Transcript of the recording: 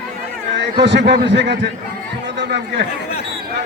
কৌশিক বাবু এসে গেছে, সুনন্দা ম্যামকে।